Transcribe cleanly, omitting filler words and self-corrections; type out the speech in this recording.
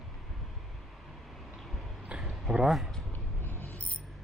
Dobra.